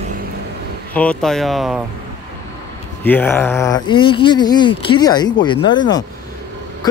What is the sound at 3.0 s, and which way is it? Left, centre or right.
Speech, centre.